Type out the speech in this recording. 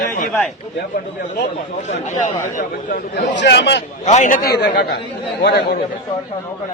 53 રૂપિયા, 254, 54, 55 રૂપિયા. શું છે આમાં? કાંઈ નથી કાકા, કોરે કોરું છે.